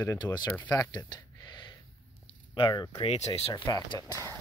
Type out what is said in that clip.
It into a surfactant, or creates a surfactant.